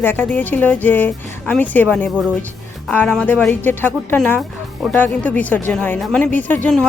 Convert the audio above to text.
দেখা দিয়েছিল যে আমি সেবা নেব রোজ। আর আমাদের বাড়ির যে ঠাকুরটা না, ওটা কিন্তু বিসর্জন হয় না, মানে বিসর্জন।